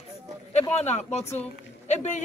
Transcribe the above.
Ebe ọ na-akpọtụ ebe.